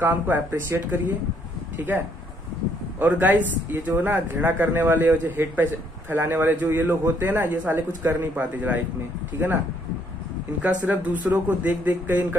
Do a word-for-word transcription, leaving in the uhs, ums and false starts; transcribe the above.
काम को अप्रिशिएट करिए, ठीक है। और गाइस ये जो ना घृणा करने वाले और जो हेट फैलाने वाले जो ये लोग होते हैं ना, ये साले कुछ कर नहीं पाते लाइफ में, ठीक है ना। इनका सिर्फ दूसरों को देख देख कर इनका।